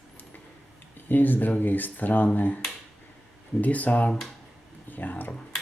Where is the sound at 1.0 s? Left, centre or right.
Left.